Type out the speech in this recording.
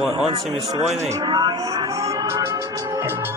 Он семислойный.